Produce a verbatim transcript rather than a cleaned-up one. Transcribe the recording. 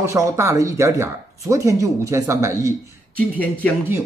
稍大了一点点儿，昨天就五千三百亿，今天将近。